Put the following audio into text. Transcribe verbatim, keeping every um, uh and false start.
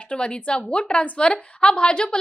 राष्ट्रवादीचा vote transfer हा भाजपला.